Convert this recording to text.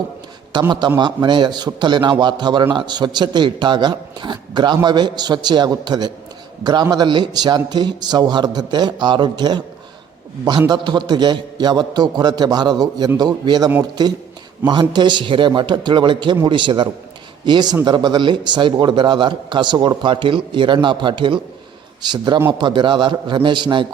ತಮ್ಮ ತಮ್ಮ ಮನೆಯ ಸುತ್ತಲಿನ ವಾತಾವರಣ ಸ್ವಚ್ಛತೆ ಇಟ್ಟಾಗ ಗ್ರಾಮವೇ ಸ್ವಚ್ಛೆಯಾಗುತ್ತದೆ. ಗ್ರಾಮದಲ್ಲಿ ಶಾಂತಿ, ಸೌಹಾರ್ದತೆ, ಆರೋಗ್ಯ, ಬಾಂಧವ್ಯತೆಗೆ ಯಾವತ್ತೂ ಕೊರತೆ ಬಾರದು ಎಂದು ವೇದಮೂರ್ತಿ ಮಹಂತೇಶ್ ಹಿರೇಮಠ ತಿಳುವಳಿಕೆ ಮೂಡಿಸಿದರು. ಈ ಸಂದರ್ಭದಲ್ಲಿ ಸಾಯಿಬಗೌಡ ಬಿರಾದಾರ್, ಕಾಸುಗೌಡ ಪಾಟೀಲ್, ಈರಣ್ಣ ಪಾಟೀಲ್, ಸಿದ್ದರಾಮಪ್ಪ ಬಿರಾದಾರ್, ರಮೇಶ್ ನಾಯ್ಕ.